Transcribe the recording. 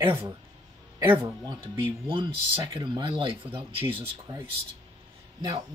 ever, ever want to be 1 second of my life without Jesus Christ. Not